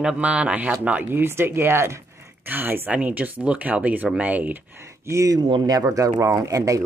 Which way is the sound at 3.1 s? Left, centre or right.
Right.